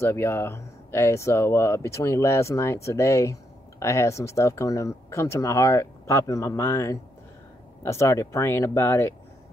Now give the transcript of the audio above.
What's up, y'all? Hey, so between last night and today, I had some stuff come to my heart, pop in my mind. I started praying about it.